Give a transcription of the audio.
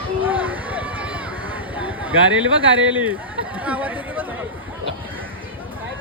गारेली बघ, गारेली.